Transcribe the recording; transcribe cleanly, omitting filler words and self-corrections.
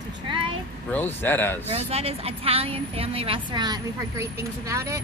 To try Rosetta's. Rosetta's Italian family restaurant. We've heard great things about it.